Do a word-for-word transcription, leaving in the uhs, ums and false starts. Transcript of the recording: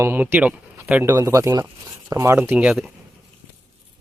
முத்திடும் தண்டு வந்து பார்த்திங்கன்னா, அப்புறம் மாடும் திங்காது.